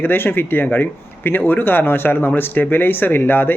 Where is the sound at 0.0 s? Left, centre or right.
Left.